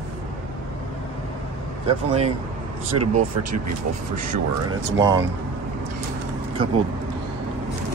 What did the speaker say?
Definitely suitable for two people for sure, and it's long. A couple.